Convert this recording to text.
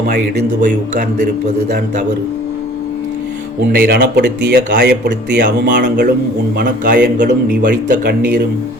இடிந்து போய் உட்கார்ந்திருப்பது தான் தவறு. உன்னை ரணப்படுத்திய காயப்படுத்திய அவமானங்களும் உன் மனக்காயங்களும் நீ வடித்த கண்ணீரும்.